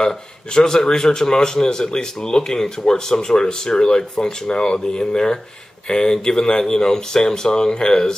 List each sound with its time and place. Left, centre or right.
0.6 s speech: centre